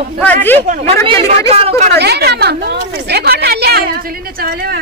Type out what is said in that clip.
भाजी मेरे के लिए सबको बना। एक और।